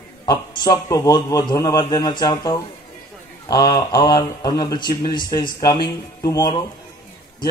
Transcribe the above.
आप सबको बहुत बहुत धन्यवाद देना चाहता हूँ। Our Honorable Chief Minister is coming tomorrow.